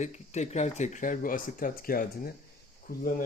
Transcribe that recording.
Tekrar tekrar bu asetat kağıdını kullanarak.